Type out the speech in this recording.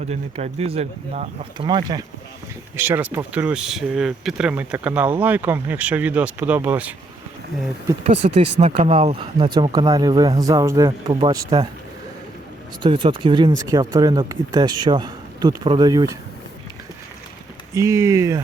1,5 дизель на автоматі. І ще раз повторюсь, підтримуйте канал лайком, якщо відео сподобалось. Підписуйтесь на канал. На цьому каналі ви завжди побачите 100% рівненський авторинок і те, що тут продають. І